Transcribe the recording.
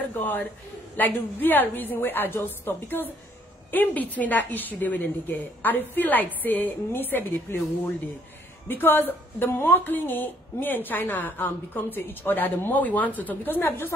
Gɔd, lɛk di rial rizin we a jɔs stɔp, bikɔs in bitwin da ishu de we dɛn de gɛt, a de fil lɛk se misɛf bin de ple rol de. Because the more clingy me and China become to each other, the more we want to talk. Bikɔs mi, a bin jɔs